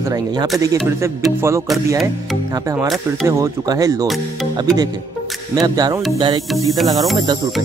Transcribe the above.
नजर आएंगे। यहाँ पे देखिए फिर से बिग फॉलो कर दिया है, यहाँ पे हमारा फिर से हो चुका है लॉस। अभी देखें मैं अब जा रहा हूँ डायरेक्ट सीधा लगा रहा हूँ मैं 10 रुपये।